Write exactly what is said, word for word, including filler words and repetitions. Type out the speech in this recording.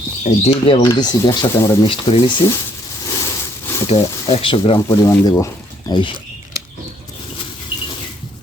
এই ডিবি এবং ডিসিবি একসাথে আমরা মিক্সড করে নিছি। এটা একশো গ্রাম পরিমাণ দেব। এই।